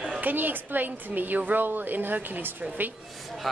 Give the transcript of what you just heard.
Can you explain to me your role in Hercules Trophy?